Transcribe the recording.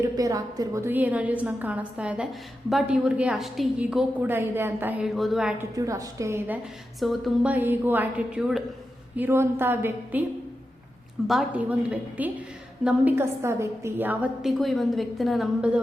ಏರುಪೇರು ಆಗ್ತಿರ್ಬೋದು. ಈ ಎನರ್ಜೀಸ್ ನಂಗೆ ಕಾಣಿಸ್ತಾ ಇದೆ. ಬಟ್ ಇವ್ರಿಗೆ ಅಷ್ಟೇ ಈಗೋ ಕೂಡ ಇದೆ ಅಂತ ಹೇಳ್ಬೋದು. ಆ್ಯಟಿಟ್ಯೂಡ್ ಅಷ್ಟೇ ಇದೆ. ಸೊ ತುಂಬ ಈಗೋ, ಆ್ಯಟಿಟ್ಯೂಡ್ ಇರುವಂಥ ವ್ಯಕ್ತಿ. ಬಟ್ ಈ ಒಂದು ವ್ಯಕ್ತಿ ನಂಬಿಕಸ್ಥ ವ್ಯಕ್ತಿ. ಯಾವತ್ತಿಗೂ ಈ ಒಂದು ವ್ಯಕ್ತಿನ ನಂಬದ.